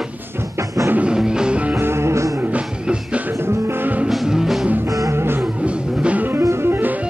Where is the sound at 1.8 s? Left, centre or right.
Right.